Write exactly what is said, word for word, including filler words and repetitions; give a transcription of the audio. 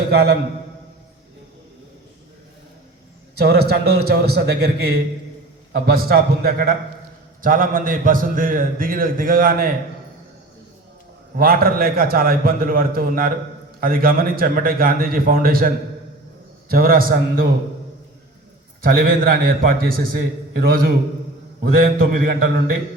కాలం చౌరస్తా, చండూరు చౌరస్తా దగ్గరికి ఆ బస్ స్టాప్ ఉంది. అక్కడ చాలామంది బస్సులు ది- దిగి దిగగానే వాటర్ లేక చాలా ఇబ్బందులు పడుతూ ఉన్నారు. అది గమనించి ఎమ్మటే గాంధీజీ ఫౌండేషన్ చౌరస్తా నందు చలివేంద్రాన్ని ఏర్పాటు చేసేసి ఈరోజు ఉదయం తొమ్మిది గంటల నుండి.